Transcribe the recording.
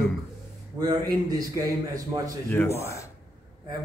We are in this game as much as you are.